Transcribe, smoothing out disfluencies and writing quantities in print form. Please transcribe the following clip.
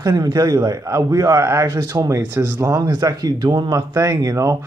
Couldn't even tell you, like, we are actually soulmates as long as I keep doing my thing, you know?